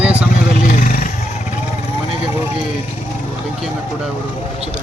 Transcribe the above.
ಅದೇ ಸಮಯದಲ್ಲಿ ಮನೆಗೆ ಹೋಗಿ ಬೆಂಕಿಯನ್ನು ಕೂಡ ಅವರು ಹಚ್ಚಿದ್ದಾರೆ.